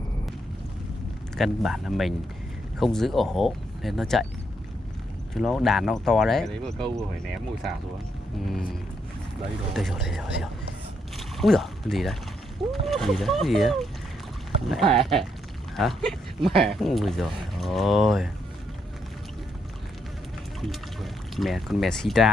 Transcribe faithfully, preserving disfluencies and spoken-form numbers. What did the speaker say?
Căn bản là mình không giữ ổ nên nó chạy. Chứ nó đàn nó to đấy. Cái đấy vừa câu vừa phải ném mồi xả xuống. Ừ. Đây rồi. Đây rồi, đây rồi, đây rồi. Úi giời, cái gì đấy? Cái gì đấy? Cái gì đấy? Mẹ. Hả? Mẹ. Ui giời ơi. Mẹ con mẹ sida.